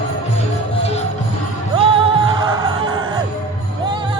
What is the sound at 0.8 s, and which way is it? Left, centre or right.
Music, left.